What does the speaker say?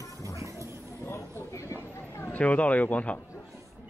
这又到了一个广场。